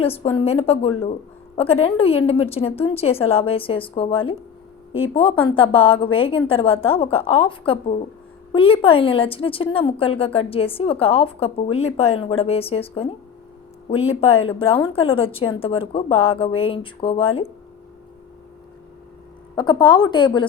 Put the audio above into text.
Spoon మినపగుళ్ళు, ఒక 2 ఎండుమిర్చిని తుంచేసి అలా వేసేసుకోవాలి. ఈ పోపు అంతా బాగా వేగిన తర్వాత ఒక హాఫ్ కప్పు ఉల్లిపాయలను ఇలా చిన్న చిన్న ముక్కలుగా కట్ చేసి ఒక హాఫ్ కప్పు ఉల్లిపాయలను కూడా వేసేసుకొని ఉల్లిపాయలు బ్రౌన్ కలర్ వచ్చేంత వరకు బాగా వేయించుకోవాలి. ఒక పావు టేబుల్